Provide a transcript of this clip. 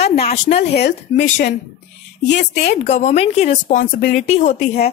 National health mission. ये state government की responsibility होती है।